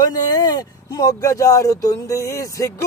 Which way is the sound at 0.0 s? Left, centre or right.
Left.